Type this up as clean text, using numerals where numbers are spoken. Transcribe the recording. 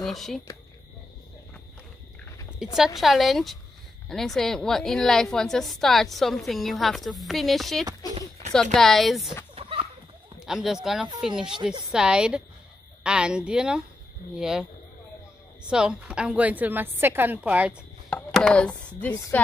Finish it. It's a challenge, and they say what in life, once you start something, you have to finish it. So guys, I'm just gonna finish this side, and you know, yeah. So I'm going to my second part because this side.